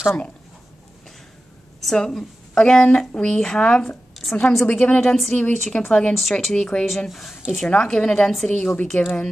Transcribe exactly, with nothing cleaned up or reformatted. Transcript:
Per mole. So again, we have, sometimes you'll be given a density which you can plug in straight to the equation. If you're not given a density, you'll be given